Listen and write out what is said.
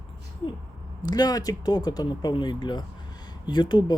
Ну, для TikTok та, напевно, і для Ютуба.